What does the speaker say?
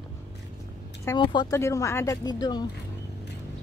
Saya mau foto di rumah adat Didung.